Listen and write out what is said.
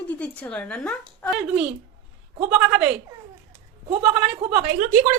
দিতে ইচ্ছা করে না না। তুমি খুব বকা খাবে, খুব বকা মানে খুব বকা। এগুলো কি করে?